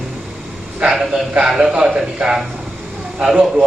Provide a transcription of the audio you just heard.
การดำเนินการแล้วก็จะมีการ รวบรวม